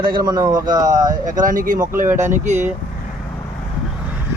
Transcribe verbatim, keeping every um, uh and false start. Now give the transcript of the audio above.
దగ్గర మనం ఒక ఎకరానికి మొక్కలు వేయడానికి.